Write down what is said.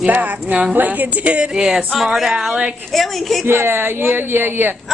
Back like it did. Yeah, smart aleck. Alien Cake Pops. Yeah.